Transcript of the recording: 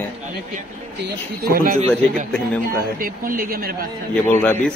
कौन से सरिये कितने mm का है। टेप कौन ले गया मेरे पास? ये बोल रहा है 20।